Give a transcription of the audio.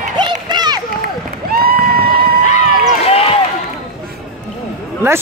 Let's